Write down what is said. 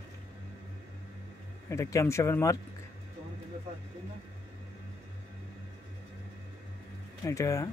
এটা ক্যামশ্যাফটের মার্ক, এটা।